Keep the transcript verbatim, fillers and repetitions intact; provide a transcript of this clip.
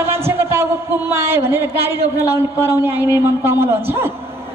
मान्छेको टाउको कुममा आयो भनेर गाडी रोक्न लाउने कराउने आइमाई मन कमल हुन्छ।